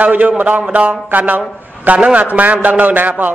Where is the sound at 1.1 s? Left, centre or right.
Right.